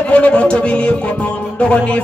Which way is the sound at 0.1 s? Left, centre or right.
Centre.